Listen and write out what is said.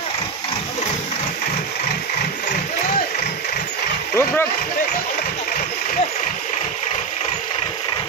रुक, रुक।